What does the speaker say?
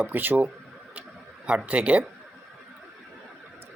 কিছু হাট থেকে।